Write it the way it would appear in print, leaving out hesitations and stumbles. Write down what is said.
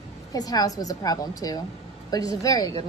His house was a problem too, but he's a very good